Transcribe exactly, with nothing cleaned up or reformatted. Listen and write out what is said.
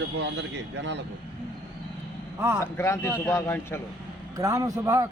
చెప్పు అందరికీ, జనాలకు. ఆ, సంక్రాంతి శుభాకాంక్షలు. గ్రామ శుభ.